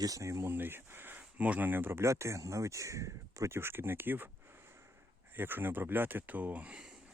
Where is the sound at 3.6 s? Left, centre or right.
Right.